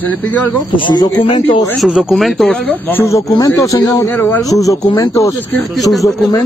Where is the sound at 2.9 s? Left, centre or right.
Left.